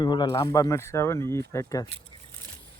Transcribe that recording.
ઓલા લાંબા મિરચા આવે ને એ પેકેજ.